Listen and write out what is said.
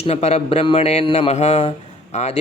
కృష్ణ పరబ్రహ్మణే నమః. ఆది.